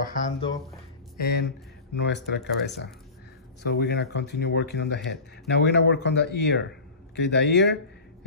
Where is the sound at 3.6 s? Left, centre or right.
Left.